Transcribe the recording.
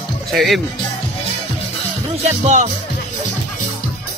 Seo im. Bruset bo.